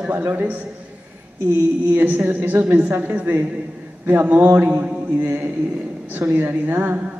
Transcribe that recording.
Valores y esos mensajes de amor y de solidaridad.